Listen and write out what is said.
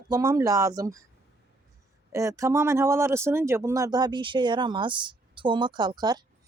Toplamam lazım. Tamamen havalar ısınınca bunlar daha bir işe yaramaz. Tohuma kalkar.